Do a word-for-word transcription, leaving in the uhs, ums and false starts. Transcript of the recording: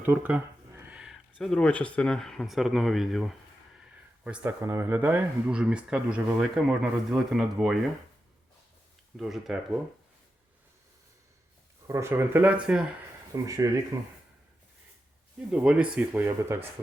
Турка. Це друга частина мансардного відділу. Ось так вона виглядає. Дуже містка, дуже велика, можна розділити на двоє. Дуже тепло. Хороша вентиляція, тому що є вікна. І доволі світло, я би так сказав.